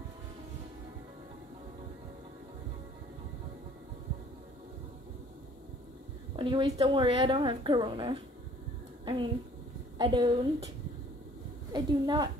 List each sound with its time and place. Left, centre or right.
6.3 s a woman's voice: centre
11.7 s a woman's voice: centre